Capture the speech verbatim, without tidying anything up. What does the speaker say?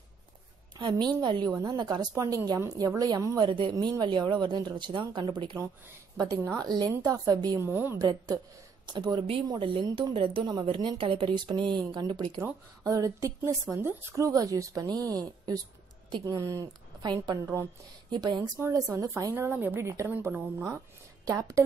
Mean value வந்து அந்த corresponding M எவ்வளோ எம் வருது, மீன் வேல்யூ எவ்வளோ வருதுன்ற வச்சு தான் கண்டுபிடிக்கிறோம். பார்த்தீங்கன்னா length of a பீமும் breadth, இப்போ ஒரு பீமோட லென்த்தும் பிரெத்தும் நம்ம vernier calliper use பண்ணி கண்டுபிடிக்கிறோம். அதோட திக்னஸ் வந்து screw gauge use பண்ணி யூஸ் திக் ஃபைண்ட் பண்ணுறோம். இப்போ யங்ஸ் மாடுலஸ் வந்து ஃபைனலாக நம்ம எப்படி டிட்டர்மைன் பண்ணுவோம்னா, கேபிட்டல்.